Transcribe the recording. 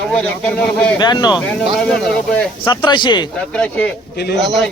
90, 91 रुपये. 92. 92 रुपये. 1700. 1700.